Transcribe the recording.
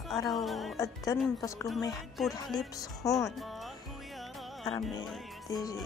راهو أذن parce que هما يحبوا الحليب سخون. راهم.